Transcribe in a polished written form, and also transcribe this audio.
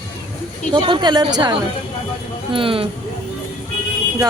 तो पण कलर छान आहे.